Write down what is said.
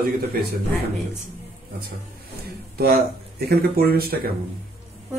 সহযোগিতা পেয়েছেন এখানে? হ্যাঁ, পেয়েছি। আচ্ছা, তো এখানকার পরিবেশটা কেমন?